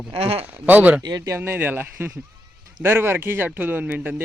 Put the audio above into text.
पाहू बरं. ATM नाही द्याला. दरबार खिशात ठेवू 2 मिनिटं.